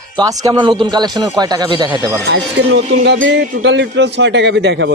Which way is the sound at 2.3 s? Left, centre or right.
Right.